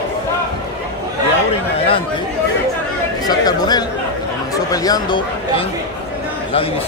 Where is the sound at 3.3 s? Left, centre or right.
Centre.